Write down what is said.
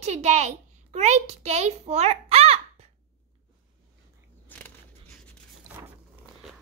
Today. Great day for Up!